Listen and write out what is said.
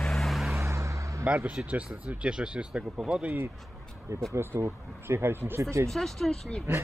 Bardzo się cieszę się z tego powodu i po prostu przyjechaliśmy szybciej. Jesteś przeszczęśliwy.